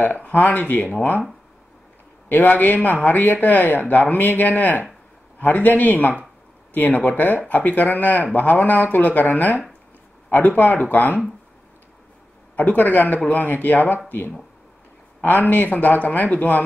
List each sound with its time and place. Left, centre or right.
0.0 s speech: left
2.2 s speech: left
12.5 s speech: left
15.5 s speech: left